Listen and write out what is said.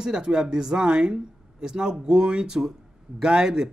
That we have designed is now going to guide the